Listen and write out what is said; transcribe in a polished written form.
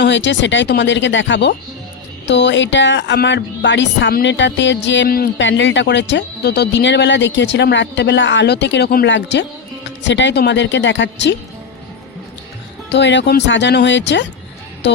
হয়েছে সেটাই তোমাদেরকে দেখাবো। তো এটা আমার বাড়ির সামনেটাতে যে প্যান্ডেলটা করেছে, তো দিনের বেলা দেখিয়েছিলাম, রাত্রেবেলা আলোতে কীরকম লাগছে সেটাই তোমাদেরকে দেখাচ্ছি। তো এরকম সাজানো হয়েছে। তো।